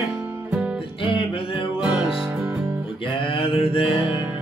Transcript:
That ever there was will gather there.